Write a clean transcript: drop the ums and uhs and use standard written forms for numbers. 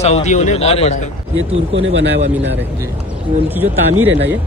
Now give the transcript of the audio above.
सऊदियों ने और बढ़ाया। ये तुर्कों ने बनाया हुआ मीनार है। तो उनकी जो तामीर है ना ये।